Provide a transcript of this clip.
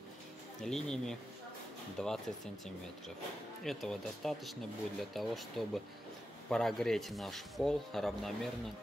Линиями 20 сантиметров. Этого достаточно будет для того, чтобы прогреть наш пол равномерно.